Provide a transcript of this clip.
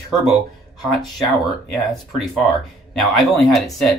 Turbo hot shower. Yeah, that's pretty far. Now, I've only had it set.